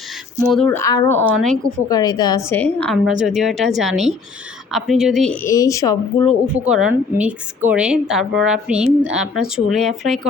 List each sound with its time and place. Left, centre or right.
0.4 s speech: centre
1.9 s a woman's voice: centre
6.7 s a woman's voice: centre